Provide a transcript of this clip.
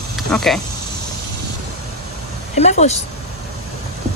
Okei. Hei, mä vois.